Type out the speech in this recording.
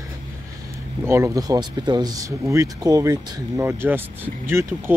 In all of the hospitals with COVID, not just due to